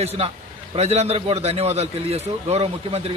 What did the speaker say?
చేసిన ప్రజలందరికీ కూడా ధన్యవాదాలు తెలియజేస్తూ గౌరవ ముఖ్యమంత్రి.